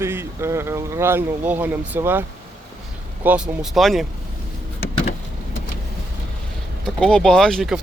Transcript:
Реально Логан МЦВ в класному стані. Такого багажника в